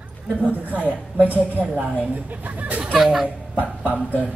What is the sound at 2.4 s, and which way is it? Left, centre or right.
Speech, right.